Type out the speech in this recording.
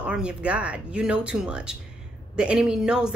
Army of God. You know too much. The enemy knows.